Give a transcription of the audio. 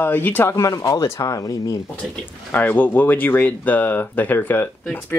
You talk about him all the time. What do you mean? I'll take it. All right, what would you rate the haircut? The experience.